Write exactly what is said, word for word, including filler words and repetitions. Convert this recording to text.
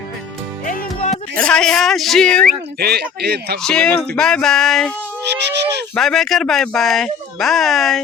Raya, Shiv. Shiv, bye bye, bye bye कर, bye bye bye.